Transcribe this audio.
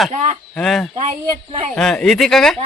का? हा. काय येत नाही. हा, येते का काय?